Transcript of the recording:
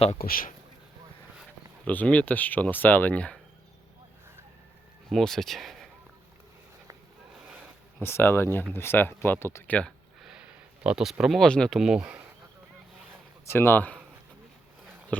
Також розуміти, що населення мусить, населення не все таке платоспроможне, тому ціна.